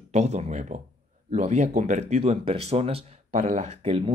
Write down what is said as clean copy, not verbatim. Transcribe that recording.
Todo nuevo. Lo había convertido en personas para las que el mundo